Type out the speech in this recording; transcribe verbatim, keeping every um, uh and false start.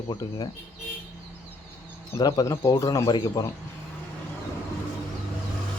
போட்டுக்கோங்க. அதெல்லாம் பார்த்தீங்கன்னா பவுடராக நம்ம அரைக்க போகிறோம்.